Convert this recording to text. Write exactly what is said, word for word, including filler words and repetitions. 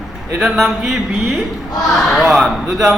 এটার নাম কি? B one. যদি।